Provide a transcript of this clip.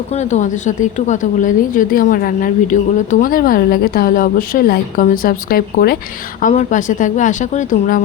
ওখানে তোমাদের সাথে একটু কথা বলে নিই। যদি আমার রান্নার ভিডিওগুলো তোমাদের ভালো লাগে তাহলে অবশ্যই like, comment, subscribe করে আমার পাশে থাকবে। আশা করি তোমরা।